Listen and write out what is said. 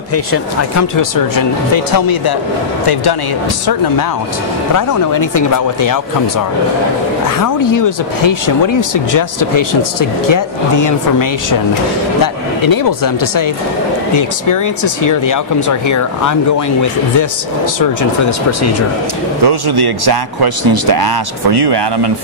Patient, I come to a surgeon, they tell me that they've done a certain amount, but I don't know anything about what the outcomes are. How do you as a patient, what do you suggest to patients to get the information that enables them to say, the experience is here, the outcomes are here, I'm going with this surgeon for this procedure? Those are the exact questions to ask for you, Adam, and